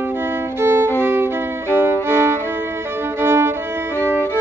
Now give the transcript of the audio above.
(no speech)